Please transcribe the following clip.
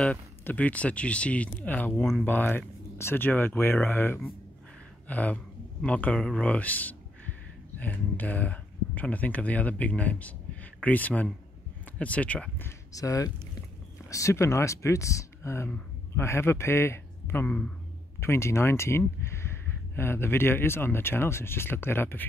The boots that you see worn by Sergio Aguero, Marco Reus, and I'm trying to think of the other big names, Griezmann, etc. So super nice boots. I have a pair from 2019. The video is on the channel, so just look that up if